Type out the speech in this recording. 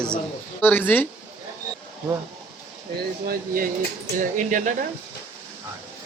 KG. Indian এটা।